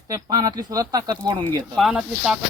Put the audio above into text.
ते पानातली सुद्धा ताकद ओढून घेत. पानातली ताकद.